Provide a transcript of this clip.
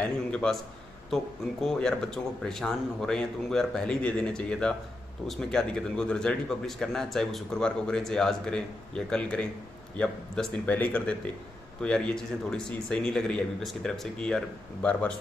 नहीं उनके पास, तो उनको यार बच्चों को परेशान हो रहे हैं तो उनको यार पहले ही दे देना चाहिए था। तो उसमें क्या दिक्कत है, उनको तो रिजल्ट ही पब्लिश करना है, चाहे वो शुक्रवार को करें, चाहे आज करें या कल करें या 10 दिन पहले ही कर देते। तो यार ये चीज़ें थोड़ी सी सही नहीं लग रही है IBPS की तरफ से कि यार बार बार।